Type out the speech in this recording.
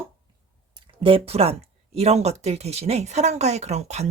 내 불안 이런 것들 대신에 사람과의 그런